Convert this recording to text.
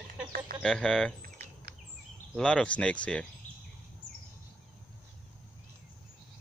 A lot of snakes here.